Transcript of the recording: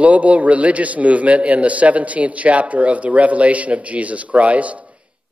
Global religious movement in the 17th chapter of the Revelation of Jesus Christ.